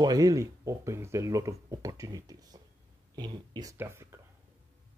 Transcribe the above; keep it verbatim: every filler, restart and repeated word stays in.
Swahili opens a lot of opportunities in East Africa.